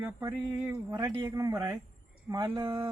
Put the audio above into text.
व्यापारी व्हरायटी एक नंबर आहे माल.